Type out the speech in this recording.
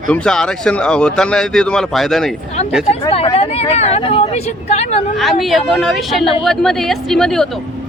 तुमचं आरक्षण होताना ते तुम्हाला फायदा नाही. आमचा काहीच फायदा नाही ना. आम्ही ओबीसीत काय म्हणून? आम्ही 1990 मध्ये ST मध्ये होतो.